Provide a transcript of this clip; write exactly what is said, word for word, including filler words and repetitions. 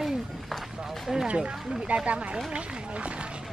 Đây là bị đài ta mày á này.